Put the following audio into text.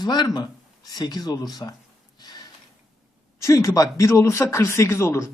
Var mı? 8 olursa. Çünkü bak 1 olursa 48 olur.